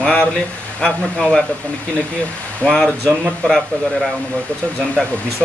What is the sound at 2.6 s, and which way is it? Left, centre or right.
Speech, centre.